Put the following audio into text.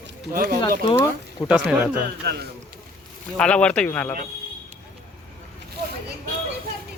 जातो. कुठंच नाही जातो. आला, वरत येऊन आला तो.